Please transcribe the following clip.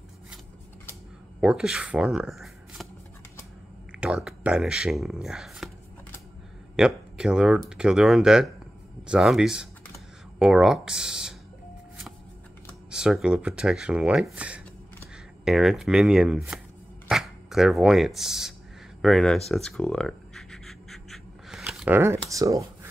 Orcish Farmer. Dark Banishing. Yep, Kildor Undead. Zombies. Aurochs. Circle of Protection White. Errant Minion. Clairvoyance. Very nice. That's cool art. Alright, so.